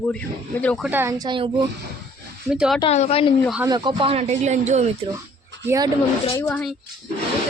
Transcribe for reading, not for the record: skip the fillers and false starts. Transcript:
મિત્રો, ખટારા અહીંયા ઊભો. મિત્રો, અટાણે તો કાંઈ નહીં મિત્રો, સામે કપાસના ઢગલાને જો મિત્રો, યાર્ડમાં મિત્રો આવ્યા હે.